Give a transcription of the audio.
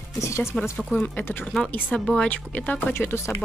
И сейчас мы распакуем этот журнал и собачку. Я так хочу эту собачку.